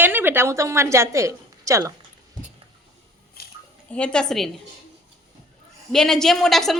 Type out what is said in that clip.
નહીં બેટા, હું તો મારી જાતે. ચલો, હેતશ્રીને બેને જે મોટા અક્ષર.